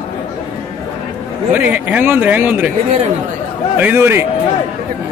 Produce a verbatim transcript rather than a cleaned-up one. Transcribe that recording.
ಮರಿ ಹೆಂಗಂದ್ರಿ ಹೆಂಗಂದ್ರಿ? ಐದೂವರೆ.